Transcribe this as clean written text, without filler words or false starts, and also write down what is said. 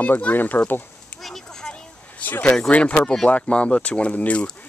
Mamba, green and purple. You're pairing green and purple black mamba to one of the new